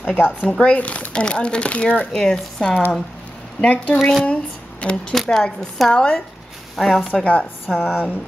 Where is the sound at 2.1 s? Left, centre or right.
Centre.